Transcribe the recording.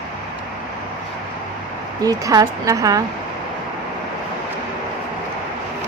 Retouch นะคะ